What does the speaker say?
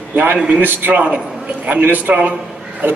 ഞാൻ മിനിസ്റ്ററാണ്, ഞാൻ മിനിസ്റ്ററാണ്. അത്.